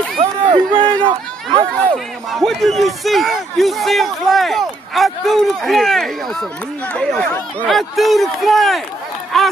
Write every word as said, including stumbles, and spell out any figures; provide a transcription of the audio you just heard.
He ran up. I, what do you see? You see a flag. I threw the flag. I threw the flag. I